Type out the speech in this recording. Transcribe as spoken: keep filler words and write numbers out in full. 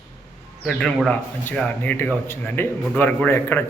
Bedroom కూడా మంచిగా నీట్గా వచ్చిందండి. వుడ్ వర్క్ కూడా ఎక్కడ.